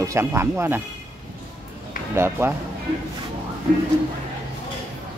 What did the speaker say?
Sản phẩm quá nè, đẹp quá.